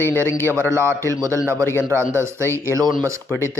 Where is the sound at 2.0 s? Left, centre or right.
Right.